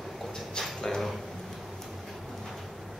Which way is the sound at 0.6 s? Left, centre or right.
Centre.